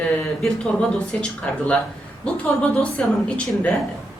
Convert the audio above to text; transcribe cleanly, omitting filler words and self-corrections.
Bir torba dosya çıkardılar. Bu torba dosyanın içinde